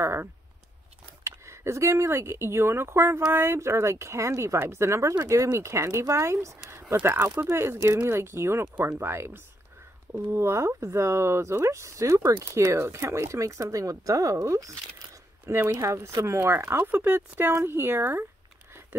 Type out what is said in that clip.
It's giving me like unicorn vibes or like candy vibes. The numbers were giving me candy vibes, but the alphabet is giving me like unicorn vibes. Love those. Those are super cute. Can't wait to make something with those. And then we have some more alphabets down here.